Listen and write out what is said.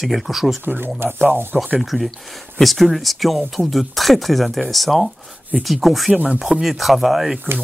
C'est quelque chose que l'on n'a pas encore calculé. Mais ce qu'on trouve de très très intéressant et qui confirme un premier travail que l'on